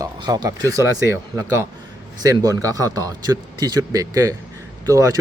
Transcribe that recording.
ต่อเข้ากับชุดโซลาร์เซลล์แล้วก็เส้นบนก็เข้าต่อชุดที่ชุดเบรกเกอร์ ตัวชุด